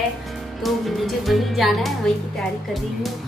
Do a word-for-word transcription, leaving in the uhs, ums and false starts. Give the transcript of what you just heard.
तो मुझे वहीं जाना है, वहीं की तैयारी कर रही हूँ।